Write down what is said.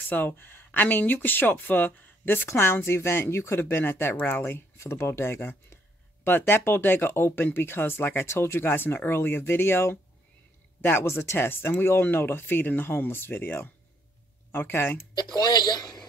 So, I mean, you could show up for this clown's event. You could have been at that rally for the bodega. But that bodega opened because, like I told you guys in the earlier video, that was a test. And we all know the Feeding the Homeless video. Okay? Con ella.